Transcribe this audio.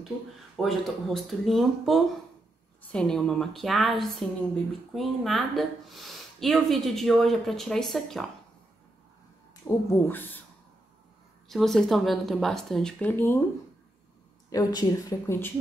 Hoje eu tô com o rosto limpo, sem nenhuma maquiagem, sem nenhum BB cream, nada. E o vídeo de hoje é pra tirar isso aqui, ó. O buço. Se vocês estão vendo, tem bastante pelinho. Eu tiro frequentemente.